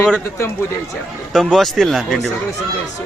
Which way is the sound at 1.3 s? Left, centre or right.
Centre.